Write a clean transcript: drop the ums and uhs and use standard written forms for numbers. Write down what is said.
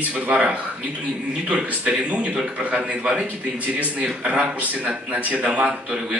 Во дворах. Не только старину, не только проходные дворы, какие-то интересные ракурсы на те дома, которые вы